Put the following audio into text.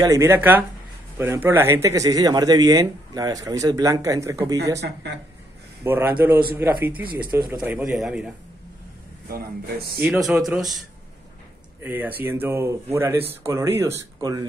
Y mira acá, por ejemplo, la gente que se dice llamar de bien, las camisas blancas, entre comillas, borrando los grafitis, y estos lo trajimos de allá, mira. Don Andrés. Y los otros haciendo murales coloridos con